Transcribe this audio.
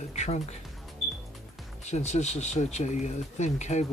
Trunk, since this is such a thin cable.